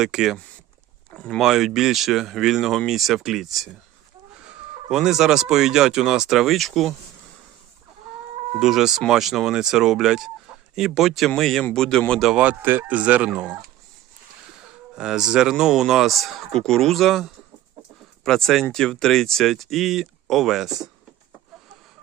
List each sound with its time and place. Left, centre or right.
0.0 s speech: centre
1.1 s speech: centre
1.4 s speech: centre
4.9 s speech: centre
8.5 s speech: centre
12.4 s speech: right
14.9 s speech: centre